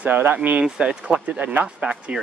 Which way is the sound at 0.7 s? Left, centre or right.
Right.